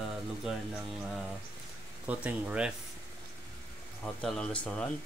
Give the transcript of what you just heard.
Lugar ng Koteng Reef Hotel and Restaurant.